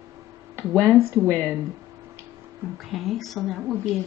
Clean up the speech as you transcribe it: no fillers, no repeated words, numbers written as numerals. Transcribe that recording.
West wind. Okay, so that will be a